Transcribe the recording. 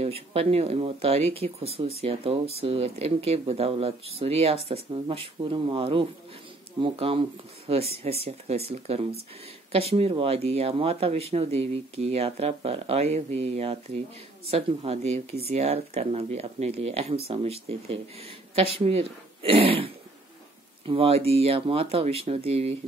छु पन्नियो यमो तारीखी खसूसियतो सत अमि के बदौलत सह रियासतस मज मशहूर मारूफ मुकाम हैसियत हासिल कर्मज। कश्मीर वादी या माता वैष्णो देवी की यात्रा पर आए हुए यात्री सद महादेव की जियारत करना भी अपने लिए अहम समझते थे। कश्मीर वादी या माता वैष्णो देवी।